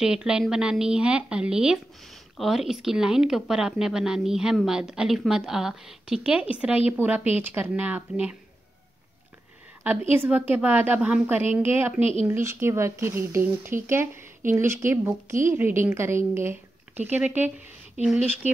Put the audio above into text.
Straight line बनानी है अलिफ, और इसकी लाइन के ऊपर आपने बनानी है मद, अलिफ मद आ, ठीक है। इस तरह ये पूरा पेज करना है आपने। अब इस वर्क के बाद अब हम करेंगे अपने इंग्लिश के वर्क की रीडिंग, ठीक है। इंग्लिश के बुक की रीडिंग करेंगे, ठीक है बेटे। इंग्लिश की।